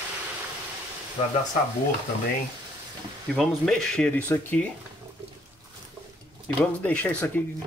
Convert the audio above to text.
Para dar sabor também. E vamos mexer isso aqui. E vamos deixar isso aqui.